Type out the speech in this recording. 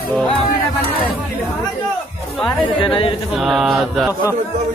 Ada.